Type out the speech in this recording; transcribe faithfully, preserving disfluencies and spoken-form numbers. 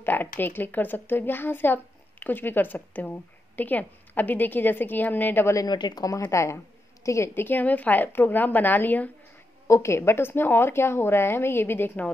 Pad पे click कर सकते हो, यहाँ से आप कुछ भी कर सकते हो, ठीक है। अभी देखिए जैसे कि हमने double inverted comma हटाया, ठीक है। देखिए हमें फाइल प्रोग्राम बना लिया, ओके, बट उसमें और क्या हो रहा है हमें ये भी देखना होता है।